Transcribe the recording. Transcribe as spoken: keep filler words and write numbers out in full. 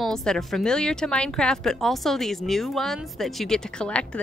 That are familiar to Minecraft, but also these new ones that you get to collect.